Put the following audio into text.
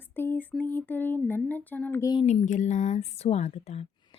ನಮಸ್ತೆ ಸ್ನೇಹಿತರೆ, ನನ್ನ ಚಾನಲ್ಗೆ ನಿಮಗೆಲ್ಲ ಸ್ವಾಗತ.